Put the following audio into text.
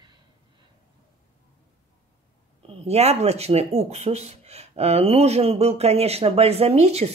Яблочный уксус. Нужен был, конечно, бальзамический.